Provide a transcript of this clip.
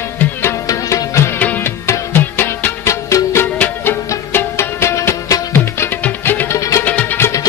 (no speech)